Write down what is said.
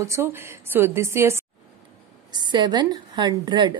Also, so this is 700.